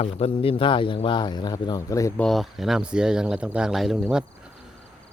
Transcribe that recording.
เพิ่นนินท่าอย่างว่านะครับพี่น้องก็เลยเฮ็ดบ่อให้น้ำเสียอย่างไรต่างๆไหลลงนี่หมด